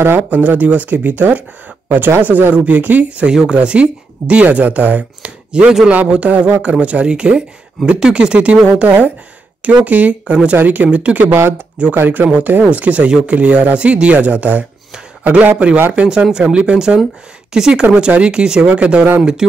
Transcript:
15 दिवस के भीतर 50,000 रुपये की सहयोग राशि दिया जाता है। ये जो लाभ होता है वह कर्मचारी के मृत्यु की स्थिति में होता है, क्योंकि कर्मचारी के मृत्यु के बाद जो कार्यक्रम होते हैं उसके सहयोग के लिए यह राशि दिया जाता है। अगला है परिवार pension, family pension. किसी कर्मचारी की सेवा के दौरान मृत्यु।